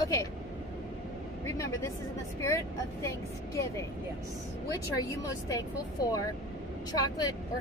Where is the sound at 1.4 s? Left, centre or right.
Centre.